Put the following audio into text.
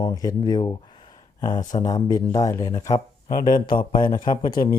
องเห็นวิว สนามบินได้เลยนะครับแล้วเดินต่อไปนะครับก็จะมี